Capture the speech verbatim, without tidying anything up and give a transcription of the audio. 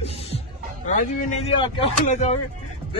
हाँ जी विनय जी, आप क्या बोलना चाहोगे?